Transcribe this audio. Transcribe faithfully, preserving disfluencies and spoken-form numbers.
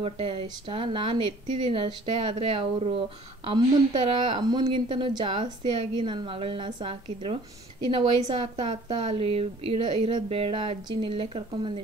ಇಷ್ಟ. ನಾನು ಎತ್ತಿದ್ದೀನಿ ಅಷ್ಟೇ, ಆದರೆ ಅವರು ಅಮ್ಮನ ಥರ, ಅಮ್ಮನಿಗಿಂತನೂ ಜಾಸ್ತಿಯಾಗಿ ನನ್ನ ಮಗಳನ್ನ ಸಾಕಿದರು. ಇನ್ನು ವಯಸ್ಸಾಗ್ತಾ ಆಗ್ತಾ ಅಲ್ಲಿ ಇಡ ಇರೋದು ಬೇಡ, ಅಜ್ಜಿನ ಇಲ್ಲೇ ಕರ್ಕೊಂಬಂದು.